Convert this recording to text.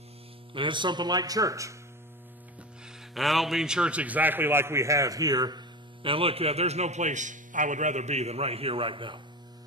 And it's something like church. And I don't mean church exactly like we have here. And look, there's no place I would rather be than right here, right now.